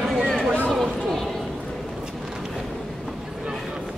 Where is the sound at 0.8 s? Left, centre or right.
Centre.